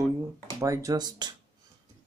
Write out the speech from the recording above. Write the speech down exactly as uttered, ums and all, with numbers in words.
You by just.